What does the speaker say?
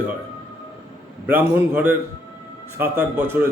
হয়। ব্রাহ্মণ ঘরের 7-8 বছরের।